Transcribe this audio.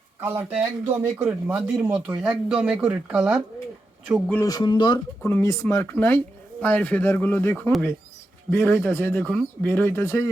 কালারটা একদম একুরেট, মাদির মতো একদম একুরেট কালার। চোখগুলো সুন্দর, কোনো মিসমার্ক নাই। পায়ের ফেদারগুলো দেখুন বের হইতাছে, দেখুন বের হইতাছে।